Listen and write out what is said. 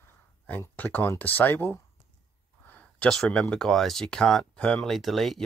and click on disable. Just remember guys, you can't permanently delete